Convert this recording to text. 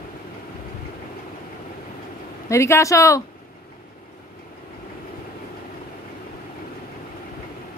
এদিকে আসো।